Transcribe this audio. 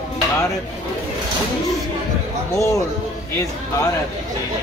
Bharat suits more is Bharat.